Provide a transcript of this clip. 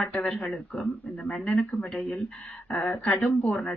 நாட்டவர்களுக்கும் இந்த மன்னனுக்கும் இடையில் கடும் போர்.